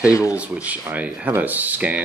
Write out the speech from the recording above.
Tables, which I have a scan.